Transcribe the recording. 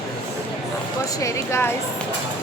അപ്പോൾ ശരി ഗായ്സ്.